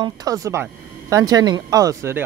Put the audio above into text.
特仕版3026。